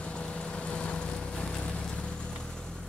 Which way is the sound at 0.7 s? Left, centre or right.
Left.